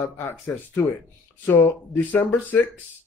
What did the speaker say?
Have access to it. So December 6th.